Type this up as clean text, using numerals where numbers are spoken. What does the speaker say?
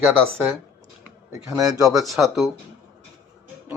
আছে, এখানে জবের ছাতু।